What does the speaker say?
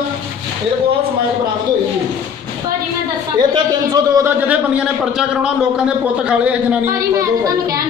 ایہدے کول آہ سمائل برآمد ہوئی جی۔ بھاجی، میں دساں۔ ایہہ تے 302 دا جتھے بندیاں نے پرچہ کراؤنا، لوکاں دے پت کھا لئے اس زنانی نے۔ بھاجی، میں تاں تہانوں کہن۔